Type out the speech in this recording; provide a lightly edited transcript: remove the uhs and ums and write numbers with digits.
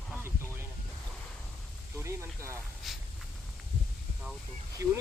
50 ໂຕນີ້ນະ ໂຕນີ້ມັນກະເກົ້າໂຕ ຄິວໜ